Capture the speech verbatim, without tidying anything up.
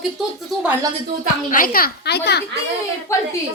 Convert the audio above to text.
की तू तू भांडला म्हणजे तू चांगली नाही. ऐका, ऐका. म्हणजे किती पलटी.